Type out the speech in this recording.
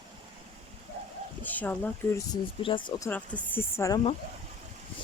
İnşallah görürsünüz. Biraz o tarafta sis var ama.